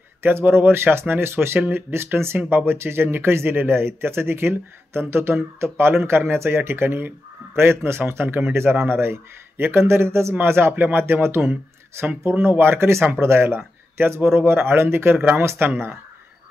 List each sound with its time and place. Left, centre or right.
0.2 s speech: right